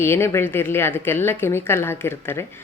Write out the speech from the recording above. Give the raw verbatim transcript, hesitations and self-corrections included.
ಏನೇ ಬೆಳೆದಿರಲಿ ಅದಕ್ಕೆಲ್ಲ ಕೆಮಿಕಲ್ ಹಾಕಿರ್ತಾರೆ.